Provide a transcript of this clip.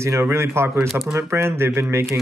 You know, a really popular supplement brand. They've been making